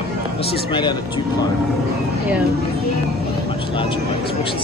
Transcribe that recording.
This is made out of Duplo. Yeah. Much larger ones. Which is